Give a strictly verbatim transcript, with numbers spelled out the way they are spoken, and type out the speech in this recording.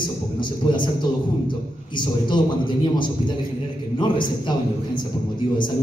Porque no se puede hacer todo junto, y sobre todo cuando teníamos hospitales generales que no receptaban la urgencia por motivo de salud.